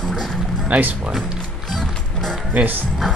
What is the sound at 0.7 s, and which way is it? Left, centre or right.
Speech, right.